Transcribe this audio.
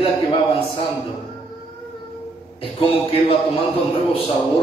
Que va avanzando, es como que él va tomando nuevo sabor.